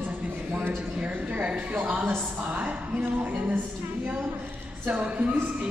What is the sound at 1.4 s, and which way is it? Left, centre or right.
A woman's voice, right.